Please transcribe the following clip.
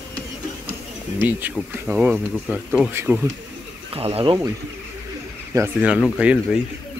Cu mici, cu șaorme, cu cartofi, cu... Ca la români. Ia asta din la Lunca Ilvei.